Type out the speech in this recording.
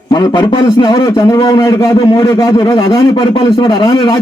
మనం పరిపాలిస్తున్న ఎవరు? చంద్రబాబు నాయుడు కాదు, మోడీ కాదు. ఈరోజు అదాని పరిపాలిస్తున్నాడు. అదాని.